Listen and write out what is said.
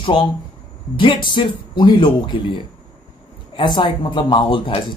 Strong gate सिर्फ उन्हीं लोगों के लिए, ऐसा एक मतलब माहौल था, ऐसी।